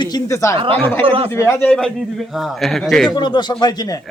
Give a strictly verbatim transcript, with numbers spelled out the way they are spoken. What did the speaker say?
কিনতে চায় তাহলে ভাইরা দিয়ে দিবে, আজ এই ভাই দিয়ে দিবে। হ্যাঁ। যদি কোনো দর্শক ভাই কিনে।